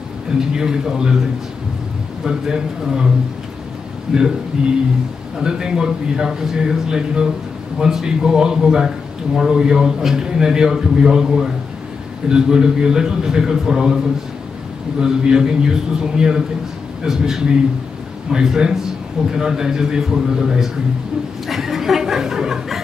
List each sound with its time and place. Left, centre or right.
0.6 s a man's voice: centre
2.2 s a man's voice: centre
4.1 s a man's voice: centre
15.0 s a man's voice: centre
21.5 s chuckle: centre